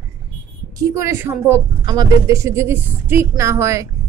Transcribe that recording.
কি করে সম্ভব আমাদের দেশে যদি স্ট্রিক্ট না হয়?